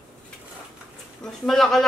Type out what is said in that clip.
Mas malaki.